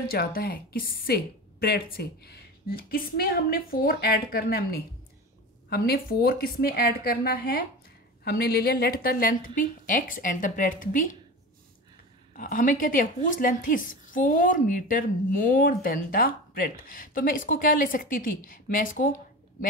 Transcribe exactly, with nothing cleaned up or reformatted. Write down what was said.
ज़्यादा है किससे? ब्रेड्थ से। किसमें हमने फोर ऐड करना है? हमने हमने फोर किस में ऐड करना है? हमने ले लिया, let the length be x and the breadth be, हमें कहते हैं whose length is four meter more than the breadth। तो मैं इसको क्या ले सकती थी? मैं इसको। मैं।